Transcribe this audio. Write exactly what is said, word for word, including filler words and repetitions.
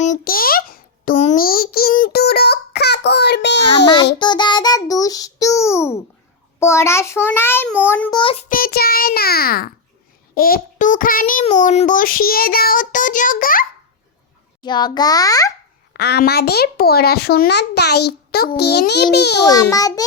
কে তুমি কিন্তু রক্ষা করবে। আমার তো দাদা দুষ্টু, পড়াশোনায় মন বসতে চায় না। একটুখানি মন বসিয়ে দাও তো জগা। জগা, আমাদের পড়াশোনার দায়িত্ব কে নেবে? আমাদের।